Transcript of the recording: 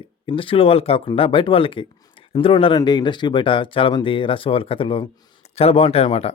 ఇండస్ట్రీలో వాళ్ళు కాకుండా బయట వాళ్ళకి ఎందరో ఉన్నారండి ఇండస్ట్రీ బయట చాలామంది రాసే వాళ్ళ కథలు చాలా బాగుంటాయి అన్నమాట.